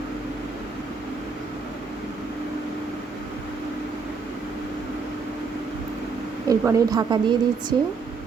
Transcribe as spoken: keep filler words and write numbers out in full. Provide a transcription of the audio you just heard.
এরপরে ঢাকা দিয়ে দিচ্ছি।